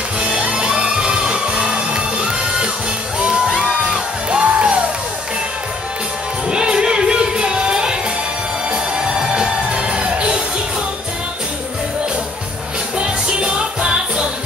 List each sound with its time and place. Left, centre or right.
0.2 s music: right
6.5 s music: right
9.2 s music: right
13.0 s music: right